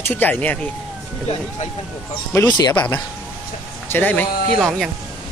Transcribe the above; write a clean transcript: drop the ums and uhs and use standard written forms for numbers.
ชุดใหญ่เนี่ยพี่ ชุดใหญ่นี่ขาย1,600ครับ ไม่รู้เสียป่ะนะ ใช้ได้ไหมพี่ลองยัง?